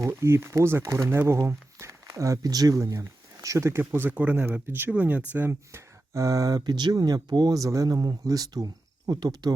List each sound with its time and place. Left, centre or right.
0.2 s speech: right
4.1 s speech: centre; by 9.5 s right